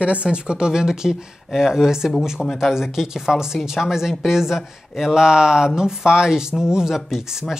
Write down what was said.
Interessante, porque eu estou vendo que eu recebo alguns comentários aqui que falam o seguinte: ah, mas a empresa ela não faz, não usa Pix. Mas